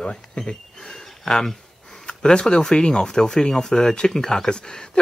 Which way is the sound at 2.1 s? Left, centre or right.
Left.